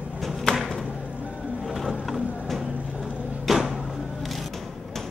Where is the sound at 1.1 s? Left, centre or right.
Right.